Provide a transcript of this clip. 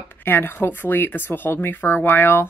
And hopefully this will hold me for a while.